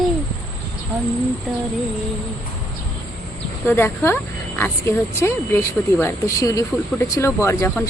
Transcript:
অন্তরে। তো দেখো আজকে হচ্ছে বৃহস্পতিবার। তো শিউলি ফুল ফুটেছিল, বর যখন